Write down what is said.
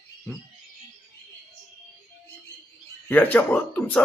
याच्यामुळं तुमचा.